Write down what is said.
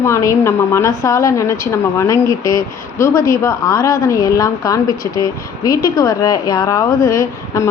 பெருமானையும் நம்ம மனசால நினச்சி நம்ம வணங்கிட்டு தூபதீப ஆராதனை எல்லாம் காண்பிச்சுட்டு வீட்டுக்கு வர்ற யாராவது நம்ம.